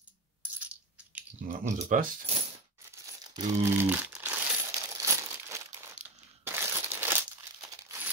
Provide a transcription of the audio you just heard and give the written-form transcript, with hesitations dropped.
That one's a bust. Ooh.